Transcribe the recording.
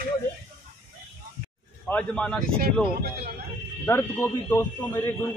आजमाना सीख लो दर्द को भी दोस्तों मेरे गुरु।